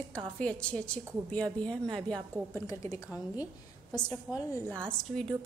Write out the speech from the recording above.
काफ़ी अच्छी अच्छी खूबियाँ भी हैं, मैं अभी आपको ओपन करके दिखाऊंगी। First of all last video.